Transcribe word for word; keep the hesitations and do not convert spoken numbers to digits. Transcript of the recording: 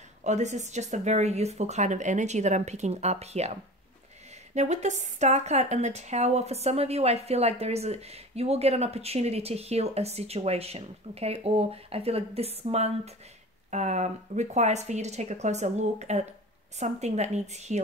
Or this is just a very youthful kind of energy that I'm picking up here. Now with the Star card and the Tower, for some of you, I feel like there is a, you will get an opportunity to heal a situation, okay? Or I feel like this month um, requires for you to take a closer look at something that needs healing.